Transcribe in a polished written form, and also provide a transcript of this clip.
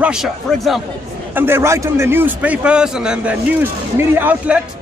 Russia, for example, and they write in the newspapers and in the news media outlet.